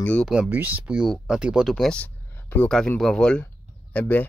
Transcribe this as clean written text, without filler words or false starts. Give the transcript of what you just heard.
Yo pran bis pou yo antre Pòtoprens, pou yo ka vin pran vòl. Enben.